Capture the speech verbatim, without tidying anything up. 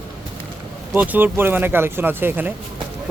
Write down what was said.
প্রচুর পরিমাণে কালেকশন আছে এখানে।